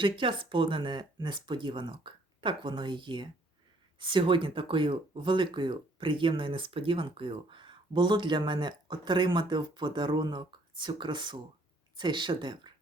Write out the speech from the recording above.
Життя сповнене несподіванок. Так воно і є. Сьогодні такою великою приємною несподіванкою було для мене отримати в подарунок цю красу, цей шедевр.